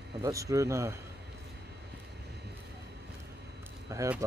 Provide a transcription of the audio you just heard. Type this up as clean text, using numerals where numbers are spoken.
A bit screwed now. I heard